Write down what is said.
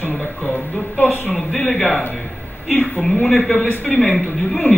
Sono d'accordo, possono delegare il comune per l'esperimento di un unico.